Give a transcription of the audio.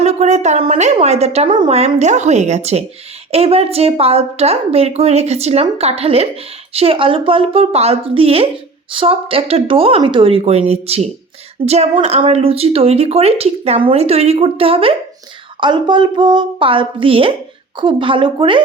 ভালো করে তার মানে ময়দাটা আমার ময়াম দেওয়া হয়ে গেছে। এবার যে পাল্পটা বের করে রেখেছিলাম কাঁঠালের, সে অল্প অল্প পাল্প দিয়ে সফট একটা ডো আমি তৈরি করে নিচ্ছি। যেমন আমরা লুচি তৈরি করি ঠিক তেমনই তৈরি করতে হবে। অল্প অল্প পাল্প দিয়ে খুব ভালো করে।